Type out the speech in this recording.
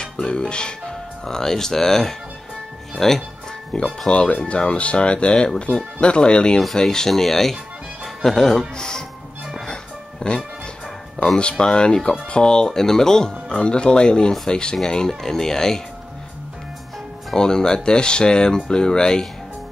Bluish eyes there. Okay, you got Paul written down the side there, with little alien face in the A. Okay. On the spine you've got Paul in the middle and little alien face again in the A. All in red this, Blu-ray.